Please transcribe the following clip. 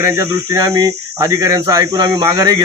दृष्टीने आम्ही अधिकाऱ्यांचं ऐकून आम्ही माघारही घेतली.